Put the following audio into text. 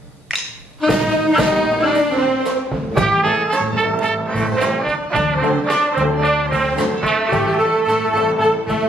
(no speech)